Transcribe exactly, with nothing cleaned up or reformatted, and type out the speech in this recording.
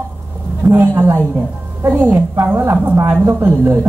เพลงอะไรเนี่ย ก็นี่ไงฟังแล้วหลับสบายไม่ต้องตื่นเลย